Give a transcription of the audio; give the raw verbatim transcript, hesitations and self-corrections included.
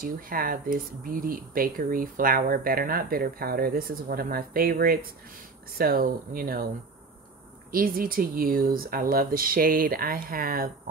Do have this Beauty Bakerie Flour Better Not Bitter Powder. This is one of my favorites. So, you know, easy to use. I love the shade I have.